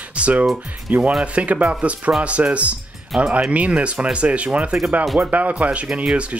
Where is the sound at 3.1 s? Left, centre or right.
Centre.